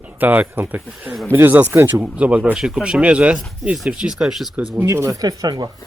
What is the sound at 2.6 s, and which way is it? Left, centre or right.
Speech, centre.